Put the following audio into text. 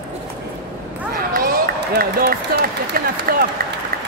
Yeah, don't stop. You cannot stop.